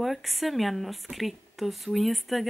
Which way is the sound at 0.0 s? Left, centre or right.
Centre.